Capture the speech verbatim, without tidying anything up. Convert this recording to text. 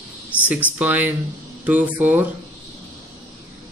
six point two four.